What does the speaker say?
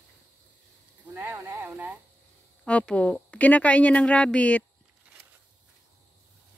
Una, una, una. Opo. Kinakain niya ng rabbit.